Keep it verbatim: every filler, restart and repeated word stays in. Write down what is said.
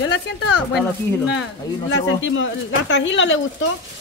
Yo la siento, bueno, una, la sentimos, hasta Gilo le gustó.